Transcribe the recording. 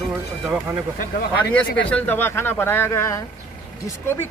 दवाखाने को। और ये स्पेशल दवाखाना बनाया गया है, जिसको भी।